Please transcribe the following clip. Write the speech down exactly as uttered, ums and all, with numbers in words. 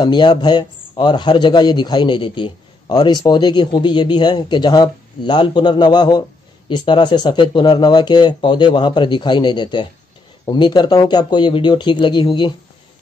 कामयाब है और हर जगह ये दिखाई नहीं देती। और इस पौधे की खूबी ये भी है कि जहाँ लाल पुनर्नवा हो, इस तरह से सफ़ेद पुनर्नवा के पौधे वहाँ पर दिखाई नहीं देते। उम्मीद करता हूँ कि आपको ये वीडियो ठीक लगी होगी।